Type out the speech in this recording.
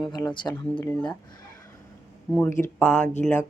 ভালো আছি আলহামদুলিল্লাহ। মুরগির পা গিলা।